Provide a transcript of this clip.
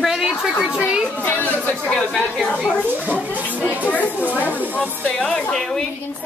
Ready to trick or treat? Kaylee looks like she got a bad hair piece. We'll stay on, can't we?